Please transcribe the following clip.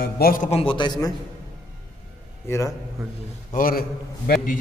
Boss का pump होता है इसमें, ये रहा। और।